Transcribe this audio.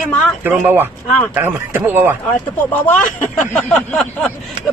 Mak. Turun bawah. Ha. Tangan tepuk bawah. Tepuk bawah.